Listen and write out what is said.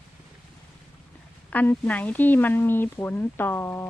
อันไหนที่มันมีผลต่อ